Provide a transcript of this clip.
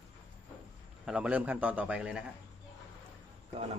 เรามาเริ่มขั้นตอนต่อไปกันเลยนะฮะ ก็นำ